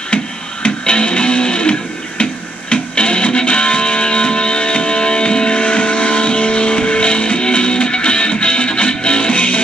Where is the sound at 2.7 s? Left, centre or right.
Left.